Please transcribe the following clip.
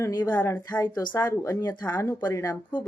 નિવારણ થાય તો સારું, અન્યથા આનું પરિણામ ખૂબ.